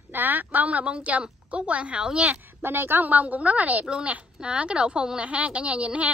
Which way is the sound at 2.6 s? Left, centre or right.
Right.